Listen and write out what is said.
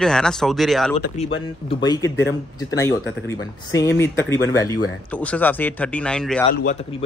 जो है ना सऊदी रियाल, वो तकरीबन दुबई के दिरहम जितना ही होता है, तकरीबन सेम ही तकरीबन वैल्यू है। तो उस हिसाब से ये 39 रियाल हुआ, तकरीबन।